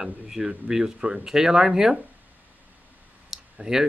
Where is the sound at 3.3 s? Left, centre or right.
Centre.